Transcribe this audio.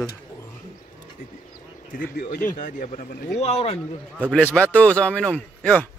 Titip di ojek kah, di abang-abang ojek. Dua orang. Buat beli es batu sama minum. Yo.